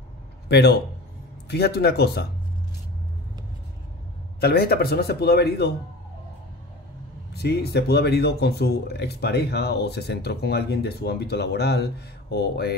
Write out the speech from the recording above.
Pero fíjate una cosa. Tal vez esta persona se pudo haber ido. Sí, se pudo haber ido con su expareja o se centró con alguien de su ámbito laboral o